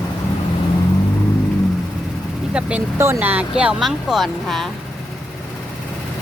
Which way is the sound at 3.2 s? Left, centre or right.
Right.